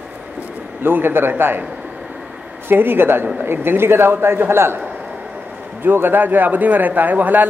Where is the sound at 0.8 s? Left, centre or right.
Right.